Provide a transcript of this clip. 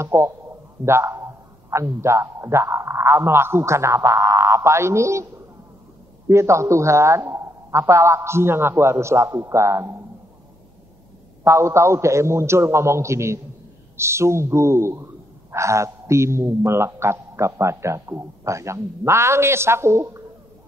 Kok ndak melakukan apa-apa ini. Piye toh Tuhan? Apalagi yang aku harus lakukan? Tahu-tahu dia muncul ngomong gini, sungguh hatimu melekat kepadaku. Bayang, nangis aku.